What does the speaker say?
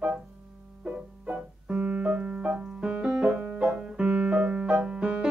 (no speech)